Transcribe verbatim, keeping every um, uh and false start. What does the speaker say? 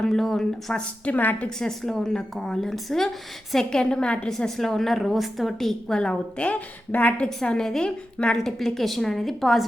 లో ఉన్న ఫస్ట్ మ్యాట్రిక్సెస్లో ఉన్న కాలమ్స్ సెకండ్ మ్యాట్రిసెస్లో ఉన్న రోస్ తోటి ఈక్వల్ అవుతే మ్యాట్రిక్స్ అనేది మల్టిప్లికేషన్ అనేది పాసిబుల్.